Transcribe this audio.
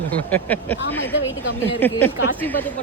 ஆமா, இதான் வெயிட் கம்மியா இருக்கு. காஸ்டியூம் பார்த்து.